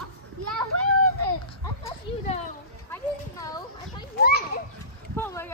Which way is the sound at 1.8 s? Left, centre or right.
Centre.